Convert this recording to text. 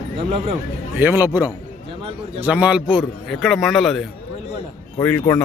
ఏమలాపురం, జమాల్పూర్. ఎక్కడ మండలం అది? కోయిల్కొండ.